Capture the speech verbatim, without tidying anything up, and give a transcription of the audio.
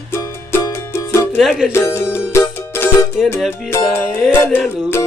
Se entregue a Jesus, Ele é vida, Ele é luz.